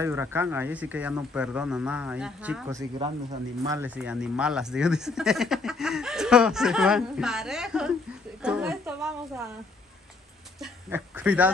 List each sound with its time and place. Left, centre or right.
0.0 s speech: centre
8.4 s a sound: centre
10.6 s speech: centre